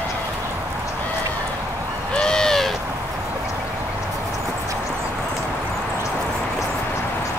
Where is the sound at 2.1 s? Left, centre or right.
Centre.